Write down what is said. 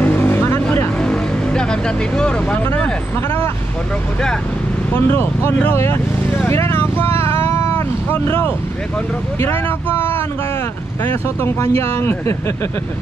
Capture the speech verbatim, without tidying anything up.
Makan kuda? Udah nggak bisa tidur. Makan apa? Makan apa? Kondro kuda. Kondro, kondro ya. Kirain apaan? Kondro. Ya, kondro kuda. Kirain apaan? Kayak kayak sotong panjang.